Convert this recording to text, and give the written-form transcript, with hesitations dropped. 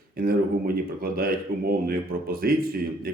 Енергумені прикладають умовною пропозицією.